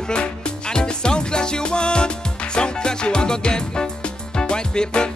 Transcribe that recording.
And if it's sound clash you want, sound clash you want go get. White people.